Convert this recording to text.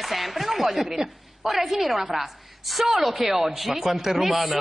Sempre, non voglio gridare. Vorrei finire una frase. Solo che oggi Ma quanto è romana?